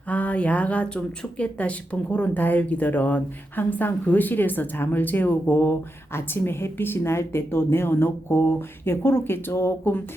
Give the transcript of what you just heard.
아, 야가 좀 춥겠다 싶은 그런 다육이들은 항상 거실에서 잠을 재우고 아침에 햇빛이 날 때 또 내어놓고, 예, 그렇게 조금.